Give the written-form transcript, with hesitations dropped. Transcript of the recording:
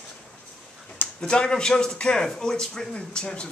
The diagram shows the curve. Oh, it's written in terms of